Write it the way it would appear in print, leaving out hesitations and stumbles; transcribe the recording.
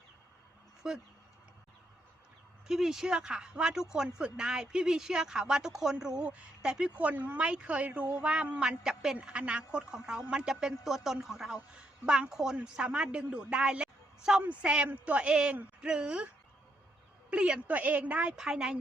ฝึก พี่วีเชื่อค่ะ ว่าทุกคนฝึกได้ พี่วีเชื่อค่ะว่าทุกคนรู้ แต่พี่คนไม่เคยรู้ว่ามันจะเป็นอนาคตของเรา มันจะเป็นตัวตนของเรา บางคนสามารถดึงดูดได้และซ่อมแซมตัวเองหรือเปลี่ยนตัวเองได้ภายใน